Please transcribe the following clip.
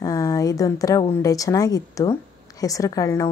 ಇದೊಂಥರ ಉಂಡೆ ಚೆನ್ನಾಗಿತ್ತು, ಹೆಸರು ಕಾಳಿನ.